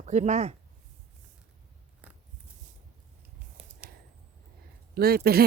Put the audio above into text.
ขึ้นมา เลยไปแ